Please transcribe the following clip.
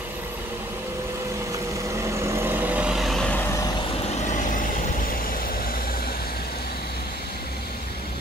(no speech)